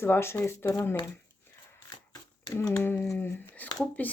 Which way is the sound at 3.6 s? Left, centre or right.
Centre.